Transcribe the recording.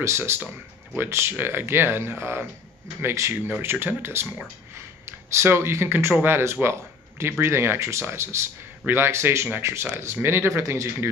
System, which again makes you notice your tinnitus more. So you can control that as well. Deep breathing exercises, relaxation exercises, many different things you can do.